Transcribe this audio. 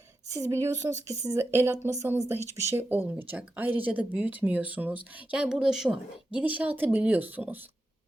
Siz biliyorsunuz ki siz el atmasanız da hiçbir şey olmayacak. Ayrıca da büyütmüyorsunuz. Yani burada şu var. Gidişatı biliyorsunuz.